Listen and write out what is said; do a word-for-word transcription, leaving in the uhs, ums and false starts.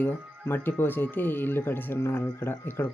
మట్టి పోసి అయితే ఇల్లు కట్టేస్తున్నారు ఇక్కడ. ఇక్కడ.